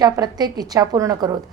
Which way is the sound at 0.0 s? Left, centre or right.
Centre.